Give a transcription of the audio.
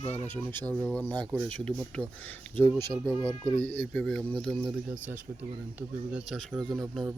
বা রাসায়নিক সার ব্যবহার না করে শুধুমাত্র জৈব সার ব্যবহার করেই এই পেঁপে আপনাদের গাছ চাষ করতে পারেন। তো পেঁপে গাছ চাষ করার জন্য আপনারা।